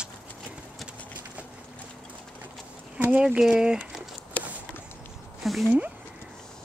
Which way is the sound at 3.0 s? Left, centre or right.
Centre.